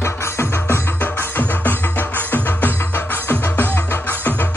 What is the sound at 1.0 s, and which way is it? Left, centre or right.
Music, left.